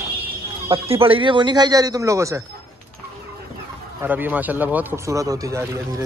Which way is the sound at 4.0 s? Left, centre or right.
Centre.